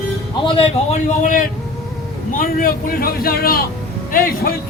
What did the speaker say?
আমাদের ভবানী ভবনের মাননীয় পুলিশ অফিসাররা এই শহীদ।